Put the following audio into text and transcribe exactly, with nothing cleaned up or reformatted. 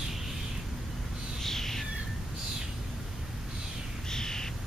(no speech)